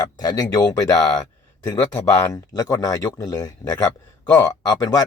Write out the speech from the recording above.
แถมยังโยงไปด่าถึงรัฐบาลและก็นายกนั่นเลยนะครับ ก็เอาเป็นว่า